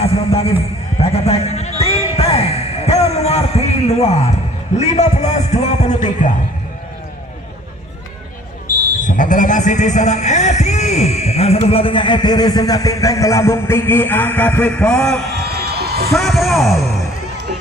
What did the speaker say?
Membagi back attack Tinteng keluar di luar 15-23. Sementara masih di sana Edi dengan satu pelatihnya Edi, receive-nya Tinteng melambung tinggi, angkat quick ball Sabrol.